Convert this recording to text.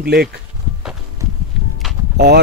Lake. और।